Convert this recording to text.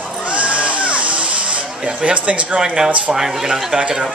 Yeah, we have things growing now, it's fine. We're gonna back it up.